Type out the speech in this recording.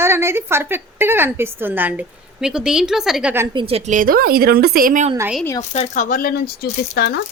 అనేది పర్ఫెక్ట్గా కనిపిస్తుందండి. మీకు దీంట్లో సరిగ్గా కనిపించట్లేదు. ఇది రెండు సేమే ఉన్నాయి. నేను ఒకసారి కవర్ల నుంచి చూపిస్తాను.